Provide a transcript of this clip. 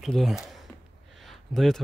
Туда. До этого.